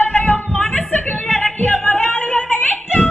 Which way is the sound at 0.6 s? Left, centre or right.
Left.